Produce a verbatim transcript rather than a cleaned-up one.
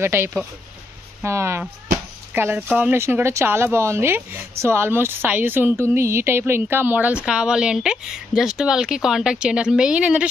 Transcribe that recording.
Type colour combination కూడా చాలా బాగుంది. So almost sizes ఉంటుంది. ఈ టైప్లో ఇంకా మోడల్స్ కావాలి అంటే జస్ట్ వాళ్ళకి కాంటాక్ట్ చేయండి. అసలు మెయిన్ ఏంటంటే.